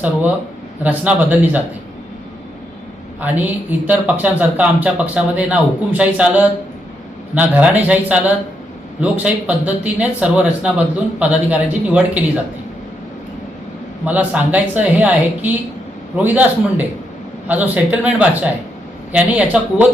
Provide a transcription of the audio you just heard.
सर्व रचना बदलली जाते आणि इतर पक्षांसारखा आमच्या पक्षामध्ये ना हुकुमशाही चालत ना घराणेशाही चालत, लोकशाही पद्धतीनेच सर्व रचना बदलून पदाधिकाऱ्यांची निवड केली जाते. मला सांगायचं हे आहे की रोहिदास मुंडे हा जो सेटलमेंट बादशाह आहे, याने याच्या कुवत.